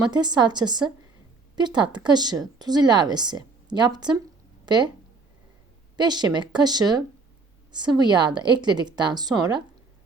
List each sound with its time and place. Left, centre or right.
0.0 s speech: centre
6.0 s speech: centre